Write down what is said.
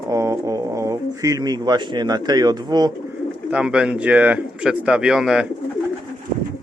O filmik właśnie na TJW. Tam będzie przedstawione.